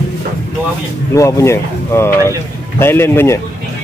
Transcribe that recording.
Luar punya. Luar punya. Thailand punya.